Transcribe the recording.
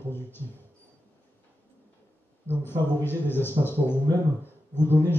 Productif. Donc favorisez des espaces pour vous-même, vous donnez.